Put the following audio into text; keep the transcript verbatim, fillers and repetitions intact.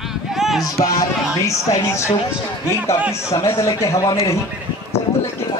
इस बार miss timing stroke, गेंद काफी समय तक के हवा में रही, जब तक के।